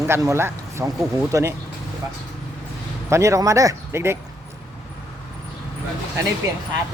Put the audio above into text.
กันหมดละสองคู่หูตัวนี้ ตอนนี้ออกมาเด้อเด็ก อันนี้เปลี่ยนคาร์ด